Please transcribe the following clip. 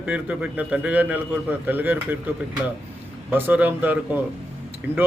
పేరుతో పెట్టిన, తండ్రి గారి నెలకొల్పిన, తల్లిగారి పేరుతో పెట్టిన బసవరామతారకం ఇండో.